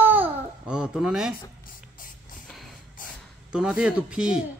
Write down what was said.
Tus no ne? Tus no thiaj yog tus P.